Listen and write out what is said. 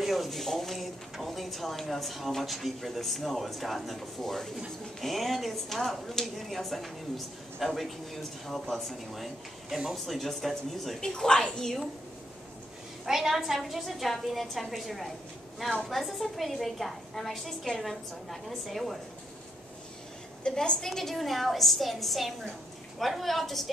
Radio is the only telling us how much deeper the snow has gotten than before. And it's not really giving us any news that we can use to help us anyway. It mostly just gets music. Be quiet, you! Right now, temperatures are dropping and temperatures are rising. Now, Les is a pretty big guy. I'm actually scared of him, so I'm not going to say a word. The best thing to do now is stay in the same room. Why do we all have to stay?